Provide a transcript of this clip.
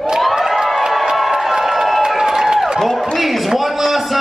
Well, please, one last